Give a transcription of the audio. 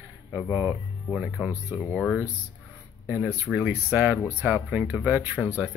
about when it comes to wars. And it's really sad what's happening to veterans.